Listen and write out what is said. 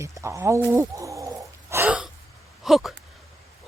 아우, 헉.